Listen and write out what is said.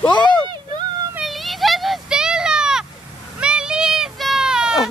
¡Oh! ¡No, Melissa, es Estela! ¡Melissa!